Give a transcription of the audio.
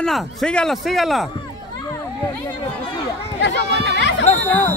Sígala, sígala.